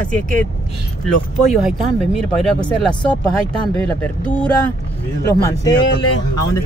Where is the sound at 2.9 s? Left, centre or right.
Centre.